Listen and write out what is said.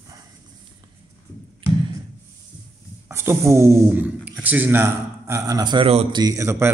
Αυτό που αξίζει να αναφέρω ότι εδώ πέρα.